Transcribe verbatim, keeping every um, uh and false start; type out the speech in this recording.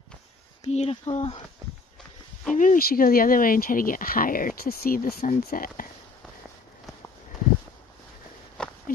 Beautiful. Maybe we should go the other way and try to get higher to see the sunset.